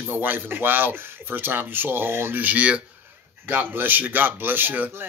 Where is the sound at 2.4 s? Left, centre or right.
Right.